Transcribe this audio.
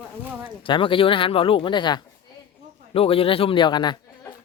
ใช่มันก็อยู่ในหันบ่ลูกมันได้ซะ ลูกก็อยู่ในชุมเดียวกันนะ